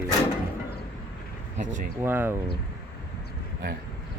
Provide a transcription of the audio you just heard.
Hatching. Wow.